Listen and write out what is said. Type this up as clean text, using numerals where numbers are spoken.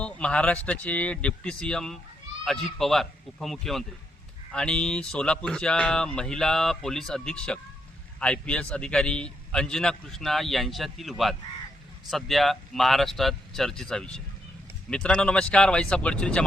महाराष्ट्राचे deputy CM Ajit Pawar, उपमुख्यमंत्री आणि सोलापूरच्या महिला पोलीस अधीक्षक IPS अधिकारी अंजना कृष्णा यांच्यातील वाद सध्या महाराष्ट्रात चर्चेचा विषय. मित्रांनो नमस्कार, व्हॉइस ऑफ गडचिरोलीच्या.